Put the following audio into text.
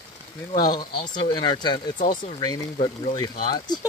Meanwhile, also in our tent, it's also raining but really hot.